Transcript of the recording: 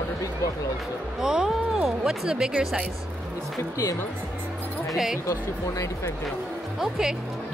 The big bottle also. Oh, what's the bigger size? It's 50 ml. Okay. And it will cost you 495 dirham. Okay.